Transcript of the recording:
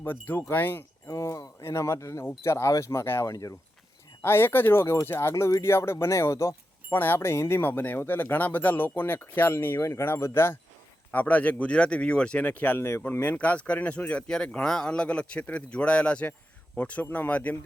બધું કાંઈ એના માટે ઉપચાર આવેશમાં કાંઈ આવવાની જરૂર. આ એક જ રોગ એવો છે. આગલો વિડીયો આપણે બનાવ્યો હતો, પણ આપણે હિન્દીમાં બનાવ્યો હતો, એટલે ઘણા બધા લોકોને ખ્યાલ નહીં હોય ને ઘણા બધા આપણા જે ગુજરાતી વ્યુઅર છે એને ખ્યાલ નહીં હોય. પણ મેન ખાસ કરીને શું છે, અત્યારે ઘણા અલગ અલગ ક્ષેત્રેથી જોડાયેલા છે વોટ્સઅપના માધ્યમથી.